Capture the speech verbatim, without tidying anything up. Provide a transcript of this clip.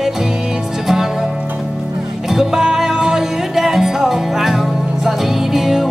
Leaves tomorrow. And goodbye all you dance hall clowns. I leave you.